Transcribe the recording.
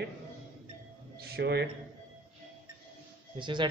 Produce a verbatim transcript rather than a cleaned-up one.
Show it. This is a